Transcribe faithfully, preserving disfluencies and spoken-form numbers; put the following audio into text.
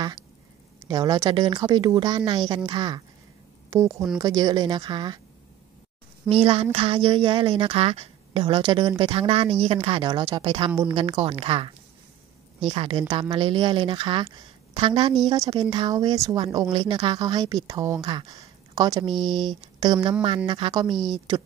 เดี๋ยวเราจะเดินเข้าไปดูด้านในกันค่ะ ผู้คนก็เยอะเลยนะคะ มีร้านค้าเยอะแยะเลยนะคะ เดี๋ยวเราจะเดินไปทางด้านนี้กันค่ะ เดี๋ยวเราจะไปทำบุญกันก่อนค่ะ นี่ค่ะ เดินตามมาเรื่อยๆเลยนะคะ ทางด้านนี้ก็จะเป็นท้าวเวสสุวรรณองค์เล็กนะคะ เขาให้ปิดทองค่ะ ก็จะมีเติมน้ำมันนะคะ ก็มีจุด